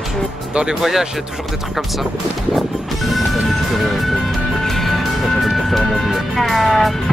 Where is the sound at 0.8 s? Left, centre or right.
Centre.